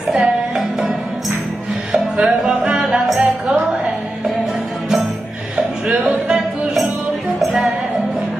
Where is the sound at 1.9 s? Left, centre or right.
Right.